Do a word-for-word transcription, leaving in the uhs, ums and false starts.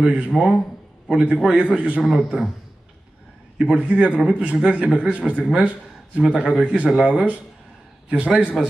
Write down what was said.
Λογισμό, πολιτικό ήθος και σεμνότητα. Η πολιτική διαδρομή του συνδέθηκε με κρίσιμες στιγμές της μετακατοχής Ελλάδος και σφράγισε.